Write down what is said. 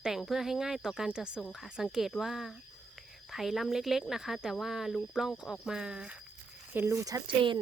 แต่งเพื่อให้ง่ายต่อการจัดส่งค่ะ สังเกตว่า ไผ่ลำเล็กๆนะคะ แต่ว่ารูปล้องออกมา เห็นรูชัดเจน